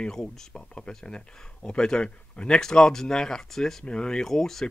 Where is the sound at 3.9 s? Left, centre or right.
Left.